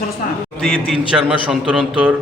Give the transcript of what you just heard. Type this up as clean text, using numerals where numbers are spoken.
প্রতি 3-4 মাস অন্তর অন্তর।